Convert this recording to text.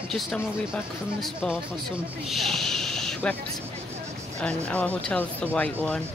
Just on my way back from the spa for some Schweppes, and our hotel's the white one.